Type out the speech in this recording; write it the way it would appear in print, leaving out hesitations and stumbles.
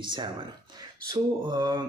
7. So